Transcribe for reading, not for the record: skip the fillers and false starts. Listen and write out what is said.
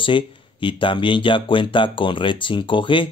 Y también ya cuenta con red 5G.